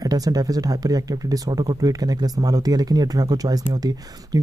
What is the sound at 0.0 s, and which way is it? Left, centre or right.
Speech, right.